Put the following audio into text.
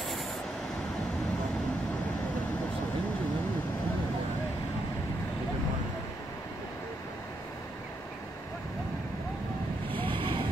(no speech)